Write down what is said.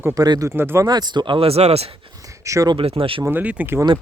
Перейдуть на 12-ту, але зараз що роблять наші монолітники? Вони